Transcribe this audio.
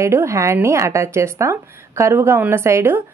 Side హ్యాండ్ని attach చేస్తాం, కరువుగా ఉన్న సైడు.